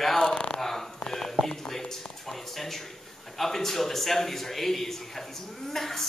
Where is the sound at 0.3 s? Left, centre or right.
Left.